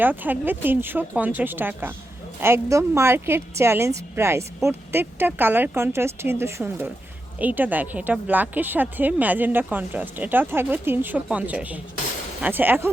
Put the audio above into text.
এটাও থাকবে 350 টাকা, একদম market challenge price. প্রত্যেকটা কালার কন্ট্রাস্ট কিন্তু সুন্দর। এইটা দেখে, এটা ব্ল্যাকের সাথে ম্যাজেন্ডা কন্ট্রাস্ট, এটাও থাকবে 350। আচ্ছা, এখন।